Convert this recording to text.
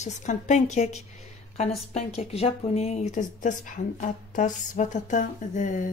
Qqaren pancake, qqaren-as pancake japonais, yutas-d d aṣebḥan aṭas, baṭaṭa d